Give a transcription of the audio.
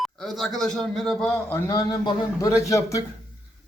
Evet arkadaşlar, merhaba. Anneannem bakın börek yaptık.